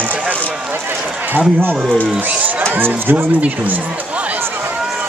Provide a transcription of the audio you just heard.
Happy holidays and enjoy your weekend.